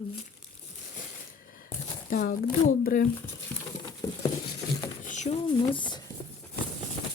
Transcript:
Так, добре. Що у нас?